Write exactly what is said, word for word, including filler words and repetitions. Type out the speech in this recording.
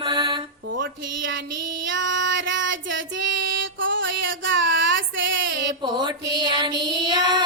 પોઠિયાની અરજ જે કોઈ ગાશે. પોઠિયાની.